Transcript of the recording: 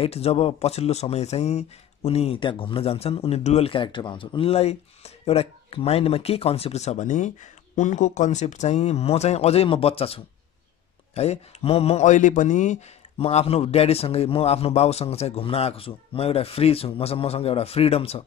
जब पछिल्लो समय चाहिँ उनी त्यहाँ घुम्न जान्छन्, उनी डुअल क्यारेक्टरमा आउँछन्। उनलाई एउटा माइन्डमा के कन्सेप्ट छ भने उनको कन्सेप्ट चाहिँ म चाहिँ अझै म बच्चा छु है, म अहिले पनि म आफ्नो ड्याडीसँगै, म आफ्नो बाउसँग चाहिँ घुम्न आएको छु, म एउटा फ्री छु, मसँग एउटा फ्रिडम छ।